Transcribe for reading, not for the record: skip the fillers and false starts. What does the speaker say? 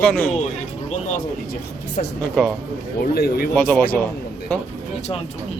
또 이게 물 건너와서 이제 확 비싸진다. 그러니까. 원래 일본 맞아. 싸게 먹는 건데. 어? 2,000원 조금.